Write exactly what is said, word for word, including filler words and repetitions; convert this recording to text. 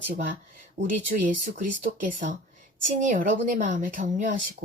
우리 주 예수 그리스도께서 친히 여러분의 마음을 격려하시고.